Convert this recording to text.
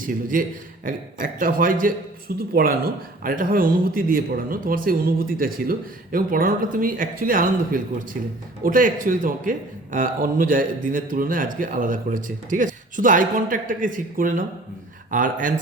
ছিল যে একটা হয় যে শুধু পড়ানো, আর এটা হয় অনুভূতি দিয়ে পড়ানো। তোমার সেই অনুভূতিটা ছিল এবং পড়ানোটা তুমি অ্যাকচুয়ালি আনন্দ ফিল করছিলে। ওটাই অ্যাকচুয়ালি তোমাকে অন্য দিনের তুলনায় আজকে আলাদা করেছে। ঠিক আছে, শুধু আই কন্ট্যাক্টটাকে ঠিক করে নাও আর।